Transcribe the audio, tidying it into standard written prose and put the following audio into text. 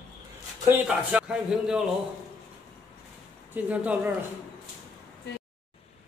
可以打枪。开平碉楼，今天到这儿了。